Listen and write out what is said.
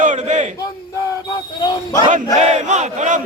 লড়বে। বন্দে মাতরম। বন্দে মাতরম।